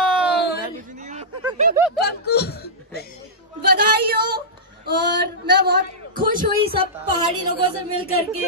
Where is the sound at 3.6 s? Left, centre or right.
Right.